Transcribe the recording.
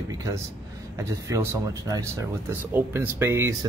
Because I just feel so much nicer with this open space.